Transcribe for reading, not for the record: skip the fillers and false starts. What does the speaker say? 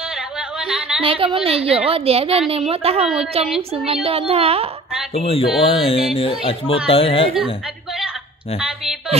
Này có món này dỗ đẹp lên này mua tao một trong sự mình đơn thả. Tôi mới dỗ này à mua tới hết nè. Nè.